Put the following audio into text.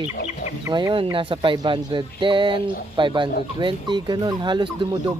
Ngayon, nasa 510, 520, ganun. Halos dumodoble.